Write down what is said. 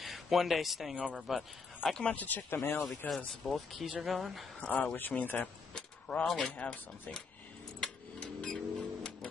One day staying over, but I come out to check the mail because both keys are gone, which means I probably have something.